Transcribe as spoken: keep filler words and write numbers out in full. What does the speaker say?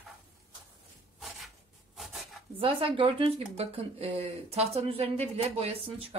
Zaten gördüğünüz gibi bakın e, tahtanın üzerinde bile boyasını çıkarttım.